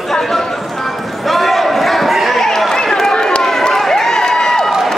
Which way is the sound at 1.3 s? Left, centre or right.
Centre.